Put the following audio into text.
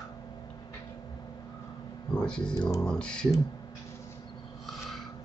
Давайте сделаем 0,7.